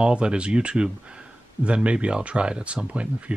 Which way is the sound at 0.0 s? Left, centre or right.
Right.